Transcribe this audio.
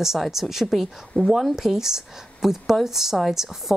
Side. So it should be one piece with both sides folded.